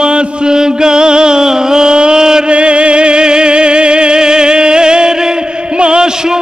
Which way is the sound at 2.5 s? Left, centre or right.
Right.